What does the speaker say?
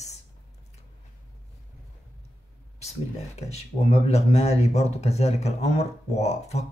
بسم الله الكاشف. ومبلغ مالي برضو كذلك الأمر. وفكر.